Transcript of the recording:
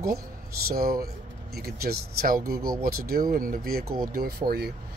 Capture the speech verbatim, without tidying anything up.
So you could just tell Google what to do and the vehicle will do it for you.